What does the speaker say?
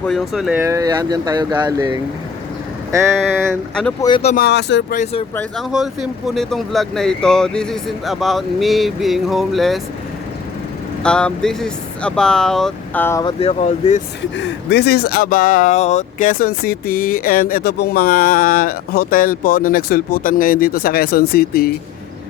Po yung Solaire, yan, dyan tayo galing. And ano po ito, mga surprise surprise. Ang whole theme po nitong vlog na ito, this isn't about me being homeless. This is about, what do you call this? This is about Quezon City and ito pong mga hotel po na nagsulputan ngayon dito sa Quezon City.